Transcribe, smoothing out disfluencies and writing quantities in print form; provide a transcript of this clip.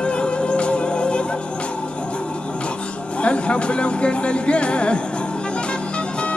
الحب لو كان نلقاه.